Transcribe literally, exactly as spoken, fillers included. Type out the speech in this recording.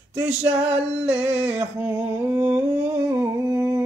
תשלחו.